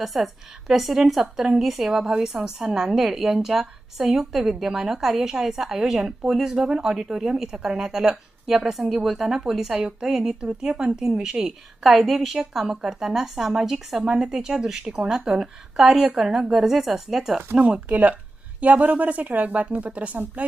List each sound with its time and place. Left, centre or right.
0.0 s a woman's voice: centre
17.6 s a woman's voice: right